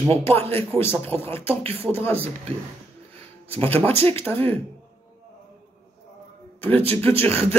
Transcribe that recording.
Je m'en bats les couilles, ça prendra le temps qu'il faudra, زبي. C'est mathématique, t'as vu? Plus tu.